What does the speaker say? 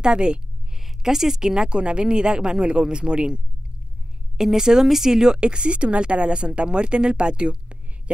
B, casi esquina con Avenida Manuel Gómez Morín. En ese domicilio existe un altar a la Santa Muerte en el patio.